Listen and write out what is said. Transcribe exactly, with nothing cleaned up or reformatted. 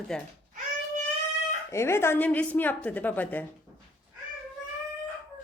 De. Evet, annem resmi yaptı de baba de.